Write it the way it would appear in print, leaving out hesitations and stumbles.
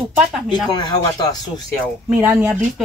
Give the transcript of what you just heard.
Tus patas, mira. Y con esa agua toda sucia, vos. Mira, ni has visto.